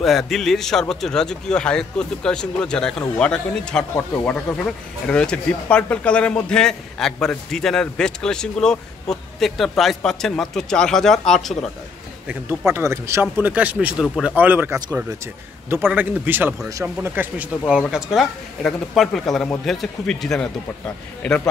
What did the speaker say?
দিল্লির সর্বোচ্চ রাজকীয় হাই এক্সক্লুসিভ কালেকশনগুলো যারা এখনো অর্ডার করেনি ঝটপট করে অর্ডার করে ফেলবেন। এটা রয়েছে ডিপ পার্পল কালারের মধ্যে, একবারে ডিজাইনার বেস্ট কালেকশনগুলো, প্রত্যেকটা প্রাইস পাচ্ছেন মাত্র 4800 টাকায়। দেখেন দোপাট্টাটা দেখেন, সম্পূর্ণ কাশ্মীর সুতোর উপরে অল ওভার কাজ করা রয়েছে। দোপাট্টাটা কিন্তু বিশাল বড়, সম্পূর্ণ কাশ্মীর সুতোর উপর অল ওভার কাজ করা। এটা কিন্তু পার্পল কালারের মধ্যে হচ্ছে, খুবই ডিজাইনার দোপাট্টা। এটার